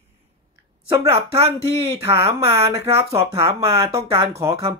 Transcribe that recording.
สำหรับท่านที่ถามมานะครับสอบถามมาต้องการขอคำ